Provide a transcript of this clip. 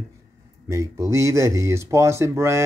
Make believe that he is Parson Brown.